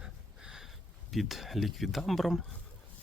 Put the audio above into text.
Під ліквідамбром.